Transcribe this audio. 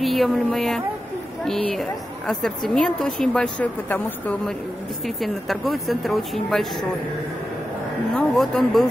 Приемлемые. И ассортимент очень большой, потому что действительно торговый центр очень большой. Но вот он был.